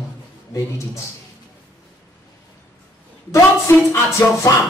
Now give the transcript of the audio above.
may need it. Don't sit at your farm.